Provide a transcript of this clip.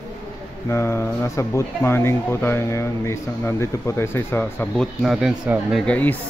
Na nasa booth manning po tayo ngayon. Nandito po tayo sa booth natin sa Mega East.